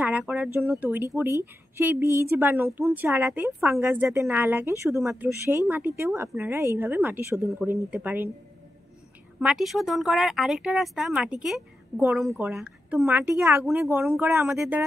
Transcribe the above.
চারা করার জন্য তৈরি করি, সেই বীজ বা নতুন চারাতে ফাঙ্গাস যাতে না লাগে, শুধুমাত্র সেই মাটিতেও আপনারা এইভাবে মাটি শোধন করে নিতে পারেন। মাটি শোধন করার আরেকটা রাস্তা মাটিকে গরম করা। তো মাটিকে আগুনে গরম করা আমাদের দ্বারা